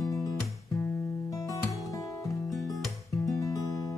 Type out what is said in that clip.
(no speech)